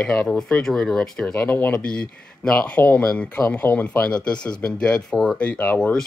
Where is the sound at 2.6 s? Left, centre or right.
Left.